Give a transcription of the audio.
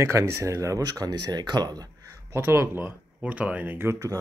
Konditsionerlar bor, konditsioner qoladi. Потолок lar o'rtalarini ko'rib turgan.